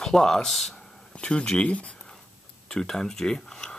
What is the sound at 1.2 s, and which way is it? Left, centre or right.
Speech, centre.